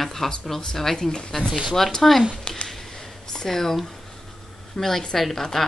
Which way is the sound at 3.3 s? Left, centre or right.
Centre.